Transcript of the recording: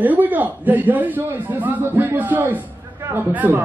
Here we go. Yeah, your choice. This is the people's choice. Number 2.